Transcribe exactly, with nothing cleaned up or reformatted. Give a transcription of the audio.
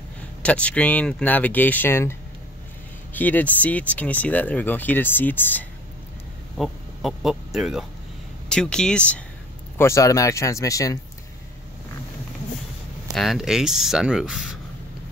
Touchscreen, navigation, heated seats. Can you see that? There we go. Heated seats. Oh, oh, oh, there we go. Two keys. Of course, automatic transmission. And a sunroof.